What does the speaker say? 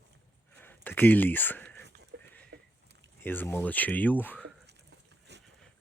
Такий ліс. Із молочаю.